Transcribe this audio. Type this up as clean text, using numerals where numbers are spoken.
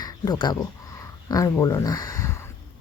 ঢোকাবো, আর বলো না।